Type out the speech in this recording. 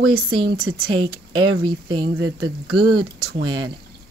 Always seemed to take everything that the good twin.